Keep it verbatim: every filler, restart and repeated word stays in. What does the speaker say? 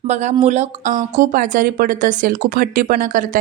बघा, मुलं खूप आजारी पडत असेल, खूप हट्टीपणा करताय.